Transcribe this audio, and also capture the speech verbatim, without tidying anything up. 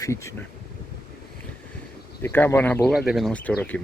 Фічна. Яка вона була дев'яносто років.